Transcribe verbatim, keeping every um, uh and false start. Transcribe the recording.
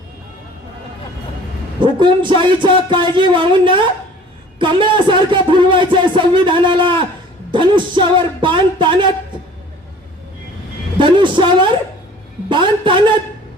हुकुमशाहीच्या काळजी वाहून ना कमळासारखं फुलवायचंय संविधानाला. धनुष्यावर बाण ताणत, धनुष्यावर बाण ताणत.